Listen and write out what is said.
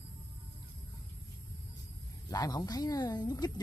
Lại mà không thấy nó nhúc nhích.